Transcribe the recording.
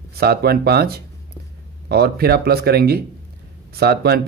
7.5 और फिर आप प्लस करेंगे 7.5।